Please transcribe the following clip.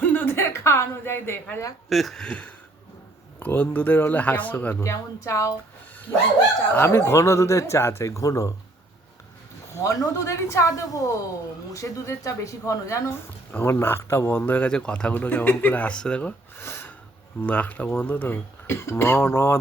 দুধের খাওয়ানো যায় দেখা যাক। কোন দুধের হলে হাসছো কেন? কেমন চাও, কি দুধের চাও? আমি ঘন দুধের চা চাই, ঘন। ঘন দুধেরই চা দেবো, মোষের দুধের চা বেশি ঘন জানো। আমার নাকটা বন্ধ হয়ে গেছে, কথাগুলো কেমন করে আসছে দেখো, নাকটা বন্ধ তো। ন ন।